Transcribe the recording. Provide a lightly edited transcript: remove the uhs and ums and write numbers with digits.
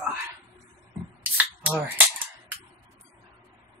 Alright.